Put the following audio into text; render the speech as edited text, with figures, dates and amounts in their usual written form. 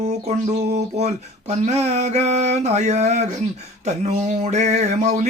കൊണ്ടു പോൽ പന്നക നായകൻ തന്നോടെ മൗലി.